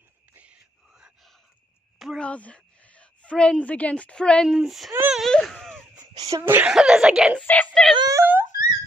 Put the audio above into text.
Brother, friends against friends. Brothers against sisters.